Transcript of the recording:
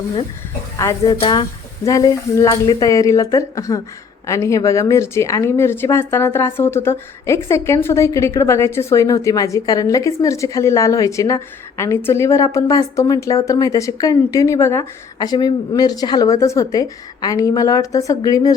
म्हणून आज आता झाले लागले तयारीला तर. आणि हे बघा मिरची, आणि मिरची भाजताना तर असं होत होतं एक सेकंडसुद्धा इकडे इकडे बघायची सोय नव्हती माझी, कारण लगेच मिरची खाली लाल व्हायची ना. आणि चुलीवर आपण भाजतो म्हटल्यावर तर माहिती अशी कंटिन्यू बघा अशी मी मिरची हलवतच होते. आणि मला वाटतं सगळी मिरची.